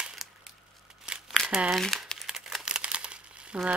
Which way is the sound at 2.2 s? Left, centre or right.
Centre.